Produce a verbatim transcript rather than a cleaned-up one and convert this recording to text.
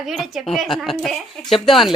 Video చెప్పేసినానులే. చెప్తామని.